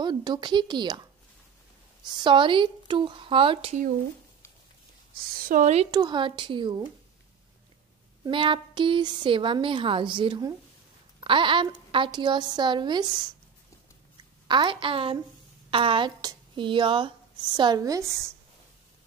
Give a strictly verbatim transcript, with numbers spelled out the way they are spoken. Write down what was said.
दुखी किया। Sorry to hurt you. Sorry to hurt you. मैं आपकी सेवा में हाजिर हूँ। I am at your service. I am at your service.